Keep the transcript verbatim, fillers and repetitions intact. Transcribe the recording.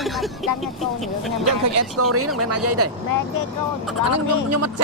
ដឹងទេកូនរឿងហ្នឹង អញ្ចឹងឃើញ add story ហ្នឹងមិនមែនម៉ាយាយទេ? មែនទេកូន។ អាហ្នឹងខ្ញុំខ្ញុំអត់។